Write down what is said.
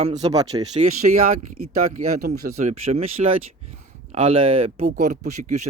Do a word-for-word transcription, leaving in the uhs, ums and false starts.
Zobaczę jeszcze, jeszcze jak i tak, ja to muszę sobie przemyśleć, ale półkorpusik już.